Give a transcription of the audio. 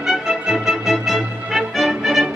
(no speech)